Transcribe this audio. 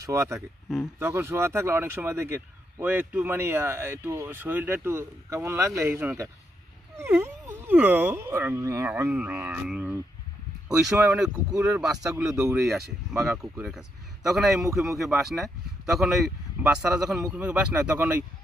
শোয়া থাকে, তখন শোয়া থাকলে অনেক সময় দেখে ও একটু মানে একটু শরীরটা একটু কেমন লাগলে এই সময় ওই সময় মানে কুকুরের বাচ্চাগুলো দৌড়েই আসে বাঘা কুকুরের কাছে। তখন এই মুখে মুখে বাস নেয়, তখন ওই বাচ্চারা যখন মুখে মুখে বাস নেয় তখন ওই।